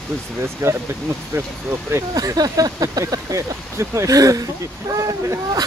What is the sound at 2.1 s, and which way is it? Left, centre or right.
Speech, right.